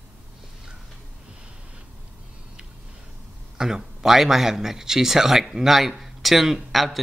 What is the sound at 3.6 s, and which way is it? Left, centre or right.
Speech, centre.